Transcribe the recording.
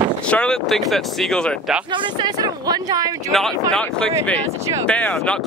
Charlotte thinks that seagulls are ducks. No, I said it one time. Not clickbait. It was a joke. Bam, not.